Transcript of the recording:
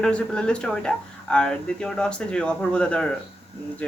যে প্লে লিস্টটা ওইটা, আর দ্বিতীয়টা হচ্ছে যে অপূর্ব দাদার যে।